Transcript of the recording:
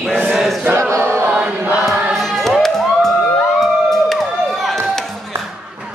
When there's trouble on your mind.